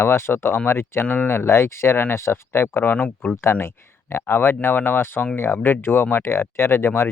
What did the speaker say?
નવા છો તો અમારી ચેનલને લાઇક, શેર અને સબસ્ક્રાઈબ કરવાનું ભૂલતા નહીં અને આવા જ નવા નવા સોંગની અપડેટ જોવા માટે અત્યારે જ અમારી.